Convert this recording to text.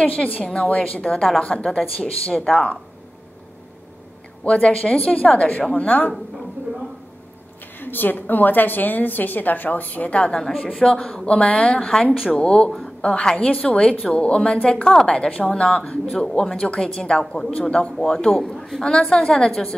件事情呢，我也是得到了很多的启示的。我在神学校的时候呢，我在学习的时候学到的呢是说，我们喊主，喊耶稣为主，我们在告白的时候呢，主我们就可以进到主的国度。那剩下的就是。